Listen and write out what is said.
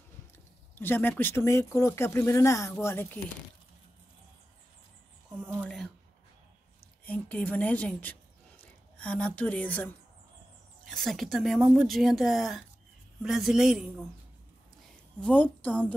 Já me acostumei a colocar primeiro na água, olha aqui. Como, olha. É incrível, né, gente? A natureza. Essa aqui também é uma mudinha da Brasileirinho. Voltando.